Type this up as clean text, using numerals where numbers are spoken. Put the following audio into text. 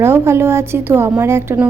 আমরাও ভালো আছি। তো আমার একটা